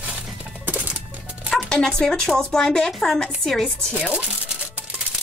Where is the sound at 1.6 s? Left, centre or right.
Centre.